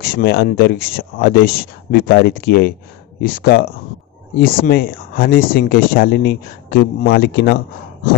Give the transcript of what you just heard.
में अंतरिक्ष आदेश भी पारित किए। इसमें हनी सिंह के शालिनी के मालिकाना।